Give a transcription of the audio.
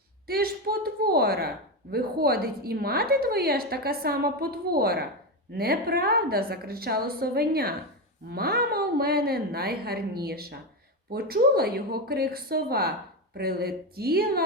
Ти ж потвора. Виходить, і мати твоя ж така сама потвора. Неправда, закричало совеня. Мама в мене найгарніша. Почула його крик сова, прилетіла.